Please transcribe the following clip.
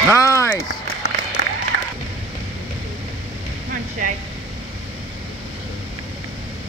Nice. Come on, Shay.